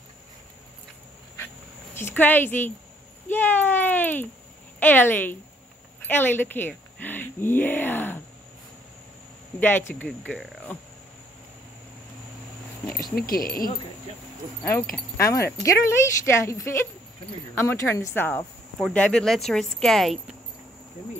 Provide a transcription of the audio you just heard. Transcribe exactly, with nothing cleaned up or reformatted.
She's crazy. Yay! Ellie. Ellie, look here. Yeah. That's a good girl. There's McGee. Okay, yep. Okay. I'm gonna get her leash, David. Come here. I'm gonna turn this off before David lets her escape. Come here.